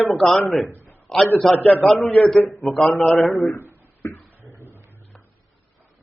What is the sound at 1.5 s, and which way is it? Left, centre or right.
Speech, left.